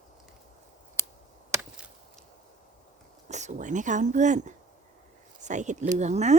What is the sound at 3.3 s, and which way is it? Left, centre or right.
Speech, right.